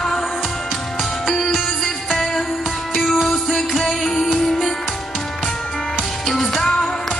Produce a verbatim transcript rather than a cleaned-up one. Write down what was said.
And as it fell, you rose to claim it. It was dark.